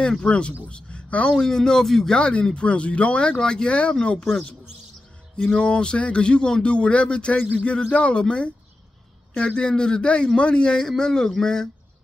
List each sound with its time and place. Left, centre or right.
0.2 s speech: left
1.3 s a man's voice: centre
2.1 s speech: centre
5.5 s a man's voice: centre